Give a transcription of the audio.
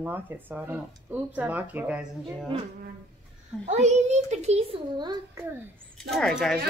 Lock it so I don't lock you guys in jail. Oh, you need the keys to lock us. All right, guys.